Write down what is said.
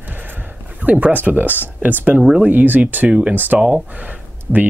I'm really impressed with this. It's been really easy to install. The